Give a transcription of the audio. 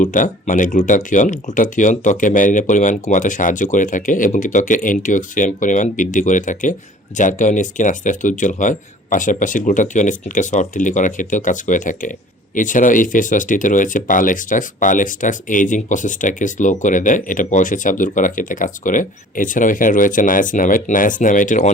গ্লুটা মানে glutathione. Glutathione ত্বকে মেলানিনের পরিমাণ কমাতে সাহায্য করে থাকে এবং কি ত্বকে অ্যান্টিঅক্সিডেন্ট পরিমাণ বৃদ্ধি করে থাকে, যার কারণে স্কিন আস্তে আস্তে উজ্জ্বল হয়। পাশাপাশি গ্লুটাথিয়ন স্কিনকে সফট করার ক্ষেত্রেও কাজ করে থাকে। এছাড়াও এই ফেস ওয়াশটিতে রয়েছে pearl extracts. Pearl extracts ageing প্রসেসটাকে slow করে দেয়, এটা বয়সের চাপ দূর করার ক্ষেত্রে কাজ করে। এছাড়াও এখানে রয়েছে নায়াসিনামাইড। নায়াসিনামাইডের।